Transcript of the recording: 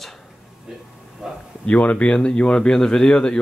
You want to be in the video that you